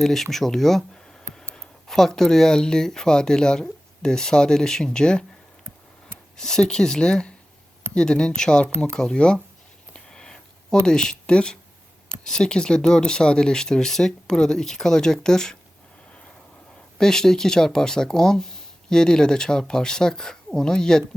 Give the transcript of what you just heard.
Sadeleşmiş oluyor. Faktöriyelli ifadeler de sadeleşince 8 ile 7'nin çarpımı kalıyor. O da eşittir. 8 ile 4'ü sadeleştirirsek burada 2 kalacaktır. 5 ile 2 çarparsak 10, 7 ile de çarparsak onu 70.